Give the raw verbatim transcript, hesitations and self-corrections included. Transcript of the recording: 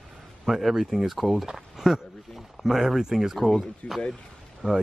My everything is cold. Everything? My everything is cold. Two veg? Uh,